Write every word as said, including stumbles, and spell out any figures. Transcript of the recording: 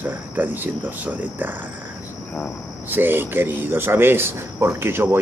Está diciendo soretadas. Ah. Sí, querido, ¿sabés por qué yo voy?